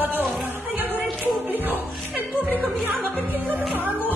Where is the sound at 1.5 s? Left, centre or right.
Right.